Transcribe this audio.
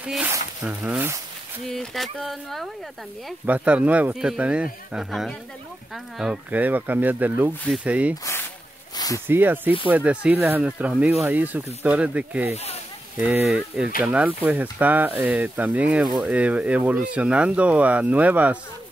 Sí. Ajá. Si está todo nuevo, yo también. ¿Va a estar nuevo usted también? Ajá. Ajá. Ok, va a cambiar de look, dice ahí. Y sí, así pues decirles a nuestros amigos ahí, suscriptores, de que el canal pues está también evolucionando a nuevas.